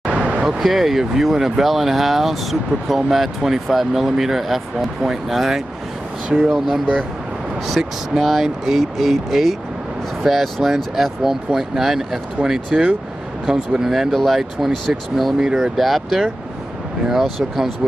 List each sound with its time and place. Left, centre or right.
0.0 s a sound: right
0.6 s speech: centre
15.4 s speech: centre